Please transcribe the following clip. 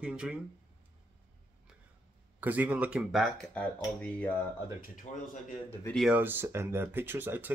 Dream. Because even looking back at all the other tutorials I did, the videos and the pictures I took,